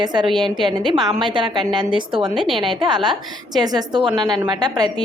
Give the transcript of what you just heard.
చేశారు ఏంటి అనేది. మా అమ్మ అయితే నాకు అన్ని అందిస్తూ ఉంది, నేనైతే అలా చేసేస్తూ ఉన్నాను అనమాట. ప్రతి.